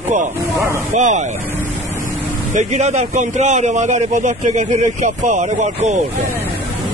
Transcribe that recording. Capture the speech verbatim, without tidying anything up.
Qua, vai. Se girate al contrario magari può darsi che si riesce a fare qualcosa.